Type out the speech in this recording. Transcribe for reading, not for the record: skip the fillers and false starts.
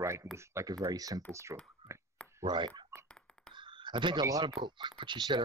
Right, with like a very simple stroke. Right. Right. I think a lot of what you said.